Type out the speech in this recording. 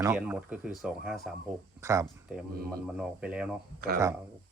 เนาะ เขียนหมดก็คือ2536 ครับ แต่มันออกไปแล้วเนาะ ครับ ก็เลยเอา